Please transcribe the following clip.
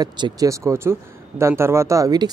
Check చేసుకోవచ్చు. దాని తర్వాత వీటికి.